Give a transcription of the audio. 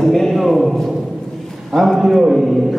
Amplio y